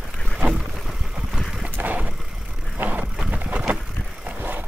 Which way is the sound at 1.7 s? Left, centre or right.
Right.